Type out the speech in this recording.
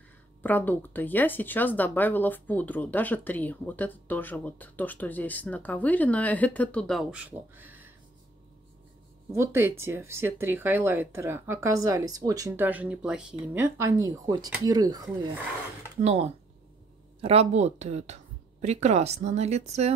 продукта я сейчас добавила в пудру, даже три. Вот это тоже вот то, что здесь наковырено, это туда ушло. Вот эти все три хайлайтера оказались очень даже неплохими. Они хоть и рыхлые, но работают прекрасно на лице.